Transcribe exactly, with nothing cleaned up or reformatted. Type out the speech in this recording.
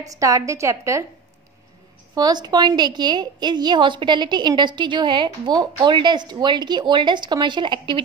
Start the chapter. First point देखिए, ये hospitality industry जो है वो ओल्डेस्ट, वर्ल्ड की oldest commercial activity.